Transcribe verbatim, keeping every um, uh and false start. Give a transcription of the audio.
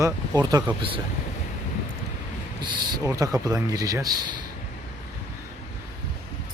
Orta kapısı. Biz orta kapıdan gireceğiz.